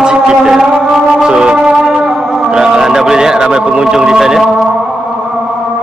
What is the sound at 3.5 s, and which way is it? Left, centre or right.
Speech, centre.